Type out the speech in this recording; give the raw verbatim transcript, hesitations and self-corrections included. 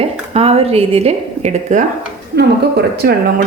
ആ ഒരു രീതിയിൽ എടുക്കുക. നമുക്ക് കുറച്ച് വെള്ളം കൂടെ.